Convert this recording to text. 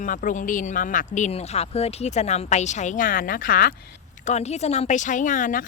มาปรุงดินมาหมักดินค่ะ เพื่อที่จะนำไปใช้งานนะคะ ก่อนที่จะนำไปใช้งานนะคะ